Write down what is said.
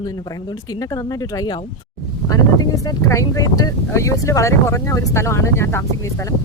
എന്ന് തന്നെ പറയാം. അതുകൊണ്ട് സ്കിന്നൊക്കെ നന്നായിട്ട് ഡ്രൈ ആവും. Another thing is that crime rate US-ൽ വളരെ കുറഞ്ഞ ഒരു സ്ഥലമാണ് ഞാൻ താമസിക്കുന്ന ഈ സ്ഥലം.